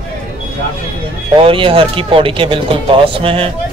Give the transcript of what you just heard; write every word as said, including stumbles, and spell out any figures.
और ये हर की पौड़ी के बिल्कुल पास में है।